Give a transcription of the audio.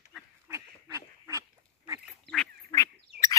(no speech)